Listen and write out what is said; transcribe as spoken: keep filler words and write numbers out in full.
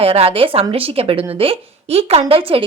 കയറാതെ സംരക്ഷിക്കപ്പെടുന്നത് ഈ കണ്ടൽ ചെടി.